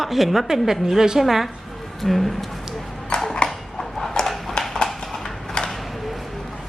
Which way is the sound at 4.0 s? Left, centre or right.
Centre.